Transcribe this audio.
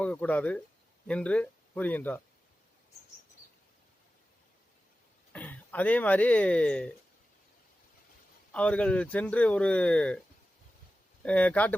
போகக்கூடாது என்று கூறுகின்றார். அதே மாதிரி அவர்கள் சென்று ஒரு காட்டு.